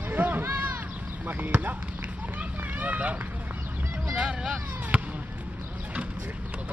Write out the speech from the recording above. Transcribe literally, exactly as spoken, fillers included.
Mahina. Wala. Wala, relax.